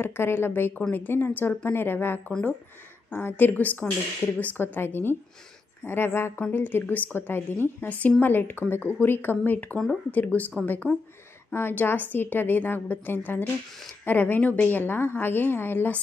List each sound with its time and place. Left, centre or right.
0.0 s a woman's voice: left
14.8 s a woman's voice: left